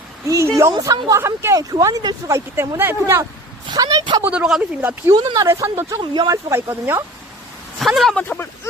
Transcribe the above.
이 영상과 함께 교환이 될 수가 있기 때문에 그냥 산을 타보도록 하겠습니다. 비 오는 날에 산도 조금 위험할 수가 있거든요. 산을 한번 타볼.